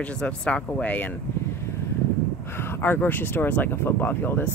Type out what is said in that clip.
Of stock away, and our grocery store is like a football field. It's